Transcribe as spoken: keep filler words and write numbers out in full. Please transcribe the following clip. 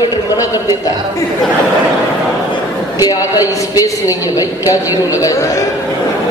मना कर देता है कि आधा स्पेस नहीं है भाई, क्या जीरो लगाएगा।